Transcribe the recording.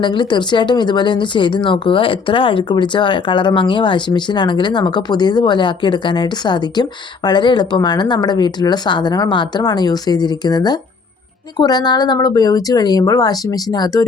ഉണ്ടെങ്കിൽ തീർച്ചയായിട്ടും ഇതുപോലെ ഒന്ന് ചെയ്ത് നോക്കുക. എത്ര അഴുക്ക് പിടിച്ച കളർ മങ്ങിയ വാഷിംഗ് മെഷീൻ ആണെങ്കിലും നമുക്ക് പുതിയതുപോലെ ആക്കിയെടുക്കാനായിട്ട് സാധിക്കും. വളരെ എളുപ്പമാണ്. നമ്മുടെ വീട്ടിലുള്ള സാധനങ്ങൾ മാത്രമാണ് യൂസ് ചെയ്തിരിക്കുന്നത്. ഇനി കുറേ നാൾ നമ്മൾ ഉപയോഗിച്ച് കഴിയുമ്പോൾ വാഷിംഗ് മെഷീനകത്ത് ഒരു